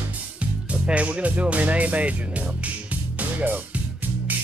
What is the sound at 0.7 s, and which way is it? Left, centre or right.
Speech, right.